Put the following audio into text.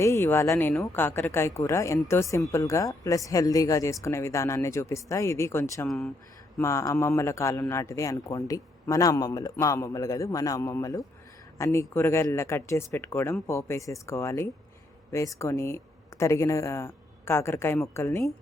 ఇవాళ నేను కాకరకాయ కూర ఎంతో సింపుల్గా ప్లస్ హెల్తీగా చేసుకునే విధానాన్ని చూపిస్తా. ఇది కొంచెం మా అమ్మమ్మల కాలం నాటిది అనుకోండి. మన అమ్మమ్మలు, మా అమ్మమ్మలు కాదు, మన అమ్మమ్మలు. అన్ని కూరగాయలు ఇలా కట్ చేసి పెట్టుకోవడం, పోపు వేసేసుకోవాలి. వేసుకొని తరిగిన కాకరకాయ ముక్కల్ని.